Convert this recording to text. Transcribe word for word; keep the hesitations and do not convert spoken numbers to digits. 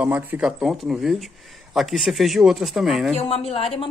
Que fica tonto no vídeo. Aqui você fez de outras também, né? Aqui é uma mamilária.